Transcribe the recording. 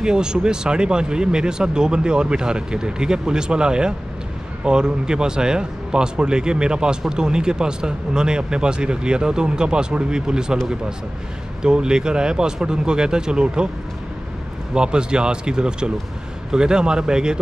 वो सुबह 5:30 बजे मेरे साथ दो बंदे और बिठा रखे थे, ठीक है। पुलिस वाला आया और उनके पास आया पासपोर्ट लेके, मेरा पासपोर्ट तो उन्हीं के पास था, उन्होंने अपने पास ही रख लिया था, तो उनका पासपोर्ट भी पुलिस वालों के पास था। तो लेकर आया पासपोर्ट, उनको कहता है चलो उठो वापस जहाज़ की तरफ चलो। तो कहते हैं हमारा बैग है। तो।